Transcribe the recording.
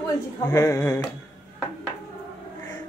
বলছি খাবো। হ্যাঁ হ্যাঁ।